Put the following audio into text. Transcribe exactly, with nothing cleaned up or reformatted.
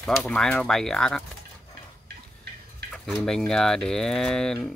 Đó, con mái nó bay ác á. Thì mình để.